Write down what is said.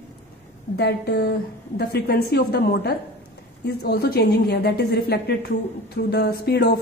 That the frequency of the motor is also changing here, that is reflected through the speed of